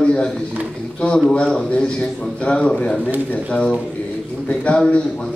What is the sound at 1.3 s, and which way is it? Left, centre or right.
A man's voice, left.